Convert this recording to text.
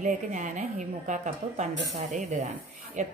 ഇതിലേക്ക് ഞാൻ ഈ 3/4 കപ്പ് പഞ്ചസാര ഇടുകയാണ്.